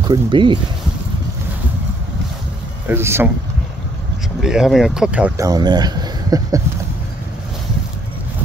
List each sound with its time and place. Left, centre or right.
0.0 s speech: centre
2.9 s speech: centre
4.4 s speech: centre
5.5 s speech: centre